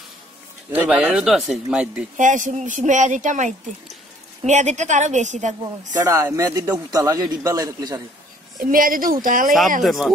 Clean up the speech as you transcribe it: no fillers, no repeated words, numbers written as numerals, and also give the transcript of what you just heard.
তোর বাইরেরও তো আছে মাইর দে। হ্যাঁ, মেয়াদিটা মাইর দে, মেয়াদিটা তারও বেশি থাকবো। কেডা মেয়াদিটা হুতা লাগে ডিব্বা লাগে রাখলে সারে। মেয়াদি তো হুতা লাগে।